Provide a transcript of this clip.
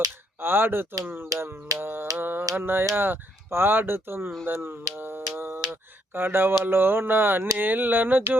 ఆడుతుందన్నా, అన్నయ్య పాడుతుందన్నా. కడవలో నా నీళ్ళను.